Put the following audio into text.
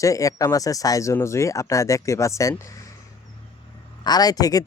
একটা মাছের সাইজ অনুযায়ী আপনারা দেখতে পাচ্ছেন 2.5 থেকে।